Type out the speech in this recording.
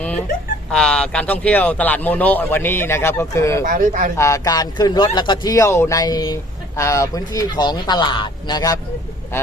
การท่องเที่ยวตลาดโมโนะวันนี้นะครับก็คือ การขึ้นรถแล้วก็เที่ยวใน พื้นที่ของตลาดนะครับ